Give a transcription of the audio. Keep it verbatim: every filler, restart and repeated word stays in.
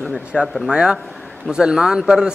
ने इरशाद फरमाया, मुसलमान पर।